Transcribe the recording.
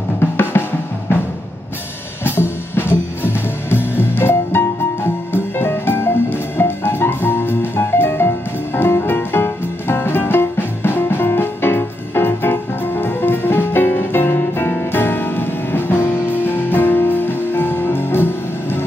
(no speech)